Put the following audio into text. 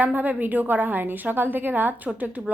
এরমভাবে ভিডিও করা হয়নি। সকাল থেকে রাত ছোট্ট একটি।